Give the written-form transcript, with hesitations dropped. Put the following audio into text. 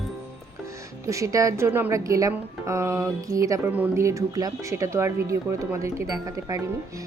তো সেটার জন্য আমরা গেলাম, গিয়ে তারপর মন্দিরে ঢুকলাম। সেটা তো আর ভিডিও করে তোমাদেরকে দেখাতে পারিনি।